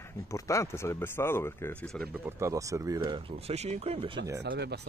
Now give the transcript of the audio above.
Importante sarebbe stato perché si sarebbe portato a servire sul 6-5, invece niente. Sarebbe bastato.